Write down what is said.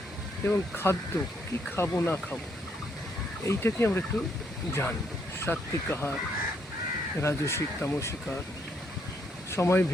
এবং খাদ্য কি খাবো না খাবো, এইটাকে আমরা একটু জানব। সাত্ত্বিক আহার, রাজসিক, তামসিক আহার, সময়।